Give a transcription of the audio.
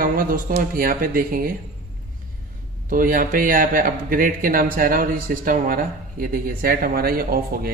आऊँगा दोस्तों, आप यहाँ पे देखेंगे तो यहाँ पे अपग्रेड के नाम से आ रहा है और ये सिस्टम हमारा ये देखिए सेट हमारा ये ऑफ हो गया।